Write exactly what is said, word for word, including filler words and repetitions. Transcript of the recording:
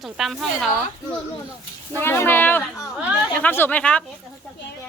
ส่งตามห้องเขา เป็นไงน้องแพลว มีความสุขไหมครับ